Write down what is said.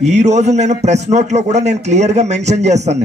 ఈ రోజు నేను ప్రెస్ నోట్ లో కూడా నేను క్లియర్ గా మెన్షన్ చేస్తాను.